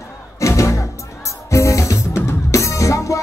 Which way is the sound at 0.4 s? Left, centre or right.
Left.